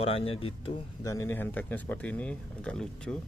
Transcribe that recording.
Oranye gitu, dan ini handtagnya seperti ini, agak lucu.